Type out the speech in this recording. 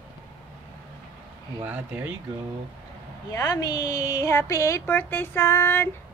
Wow, there you go. Yummy! Happy 8th birthday, son!